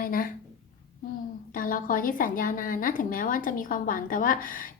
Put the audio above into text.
นะ การรอคอยที่แสนยาวนานนะ ถึงแม้ว่าจะมีความหวังแต่ว่า